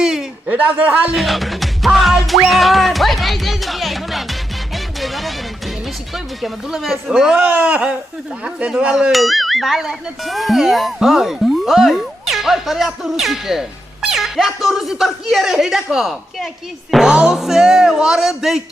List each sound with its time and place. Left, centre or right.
0.0 s a sound: centre
0.4 s a man's voice: right
1.1 s music: centre
6.1 s speech: centre
7.4 s a man's voice: right
9.1 s speech: centre